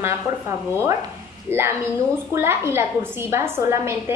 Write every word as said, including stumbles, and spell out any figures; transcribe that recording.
Por favor, la minúscula y la cursiva solamente.